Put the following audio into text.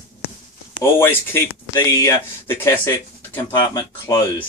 Always keep the cassette compartment closed.